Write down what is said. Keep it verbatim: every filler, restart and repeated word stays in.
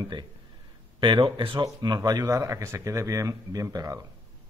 Pero eso nos va a ayudar a que se quede bien, bien pegado.